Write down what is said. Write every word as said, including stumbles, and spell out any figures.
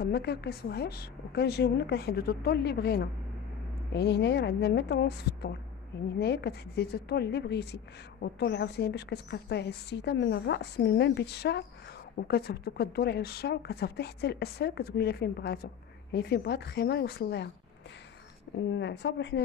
ما كنقيسوهاش وكنجيو هنا كنحددوا الطول اللي بغينا. يعني هنايا راه عندنا متر ونص في الطول، يعني هنايا كتحددي الطول اللي بغيتي. والطول عاوتاني باش كتقطعي السيدة من الراس من منبت الشعر، وكتهبطي وكدوري على الشعر وكتهبطي حتى الأسفل، كتقولي لها فين بغاتو، يعني فين بغات الخمار يوصل ليها. نعتبروا حنا.